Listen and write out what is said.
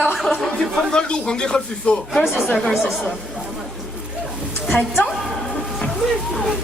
한 살도 관객할 수 있어. 그럴 수 있어요, 그럴 수 있어요. 다 했죠?